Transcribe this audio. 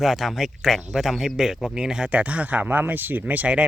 พื่อทำให้แกร่งเพื่อทำให้เบรกพวกนี้นะฮะแต่ถ้าถามว่าไม่ฉีดไม่ใช้ได้